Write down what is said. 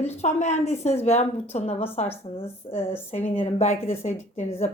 Lütfen beğendiyseniz beğen butonuna basarsanız sevinirim. Belki de sevdiklerinize.